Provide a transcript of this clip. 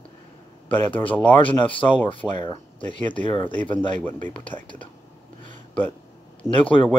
But if there was a large enough solar flare that hit the Earth, even they wouldn't be protected. But nuclear